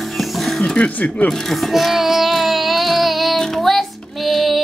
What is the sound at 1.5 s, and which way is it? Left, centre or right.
Child singing, centre.